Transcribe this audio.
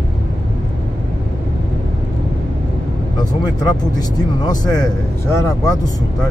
Nós vamos entrar pro destino nosso, é Jaraguá do Sul, tá,